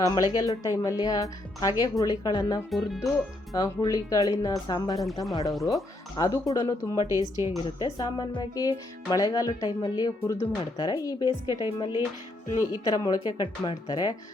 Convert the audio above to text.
ಮಳೆಗಾಲದ ಟೈಮಲ್ಲಿ ಹಾಗೆ ಹುರುಳಿಕಾಳನ್ನು ಹುರಿದು ಹುರುಳಿಕಾಳಿನ ಸಾಂಬಾರಂತ ಮಾಡೋರು. ಅದು ಕೂಡ ತುಂಬ ಟೇಸ್ಟಿಯಾಗಿರುತ್ತೆ. ಸಾಮಾನ್ಯವಾಗಿ ಮಳೆಗಾಲದ ಟೈಮಲ್ಲಿ ಹುರಿದು ಮಾಡ್ತಾರೆ. ಈ ಬೇಸಿಗೆ ಟೈಮಲ್ಲಿ ಈ ಥರ ಮೊಳಕೆ ಕಟ್ ಮಾಡ್ತಾರೆ.